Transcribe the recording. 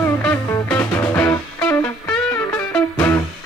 (no speech)